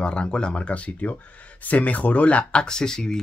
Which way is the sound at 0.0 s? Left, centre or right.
Centre.